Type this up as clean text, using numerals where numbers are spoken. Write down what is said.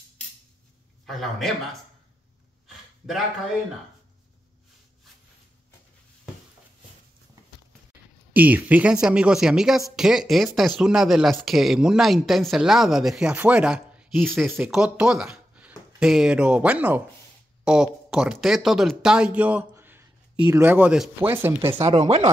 Aglaonemas. Dracaena. Y fíjense, amigos y amigas, que esta es una de las que en una intensa helada dejé afuera y se secó toda. Pero bueno, o corté todo el tallo y luego después empezaron, bueno,